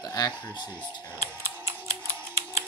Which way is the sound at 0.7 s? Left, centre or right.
Right.